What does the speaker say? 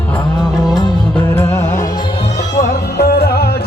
ആമോദര വർണ്ണരാജ.